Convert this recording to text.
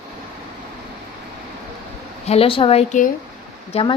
Hello সবাইকে, জামাই।